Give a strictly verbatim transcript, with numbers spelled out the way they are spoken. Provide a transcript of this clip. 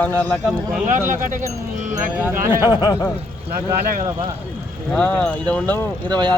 బంగారు లెక్క. బంగారులో కంటే నాకు కాలే, నాకు కాలే కదా బా. ఆ, ఇది ఉండవు ఇరవై ఆరు.